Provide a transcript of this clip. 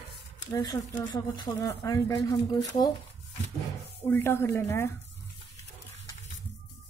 देख सकते हो ऐसा कुछ होगा। एंड then हमको इसको उल्टा कर लेना है।